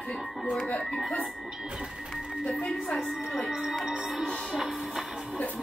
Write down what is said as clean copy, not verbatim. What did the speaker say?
Could lower that because the things actually feel like tax the shit that.